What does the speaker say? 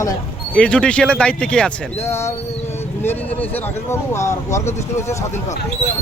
এই জুডিশিয়ালের দায়িত্বে কে আছেন? জুনিয়র ইঞ্জিনিয়ার হয়েছে রাকেশ বাবু আর ওয়ার্ক অ্যাসিস্ট্যান্ট হয়েছে স্বাধীন পাল।